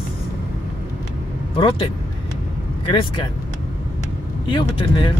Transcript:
Broten, crezcan y obtener.